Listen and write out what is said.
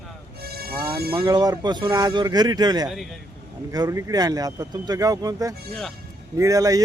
आणि मंगळवारपासून आजवर घरी ठेवल्या आणि घरून इकडे आणल्या. आता तुमचं गाव कोणतं? निळ्याला.